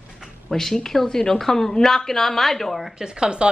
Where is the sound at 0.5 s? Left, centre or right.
Centre.